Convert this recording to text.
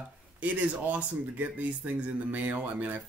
It is awesome to get these things in the mail. I mean, I